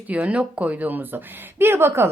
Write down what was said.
Yönlü ok koyduğumuzu. Bir bakalım.